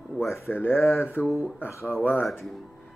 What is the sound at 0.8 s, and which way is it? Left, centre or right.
Mantra, left.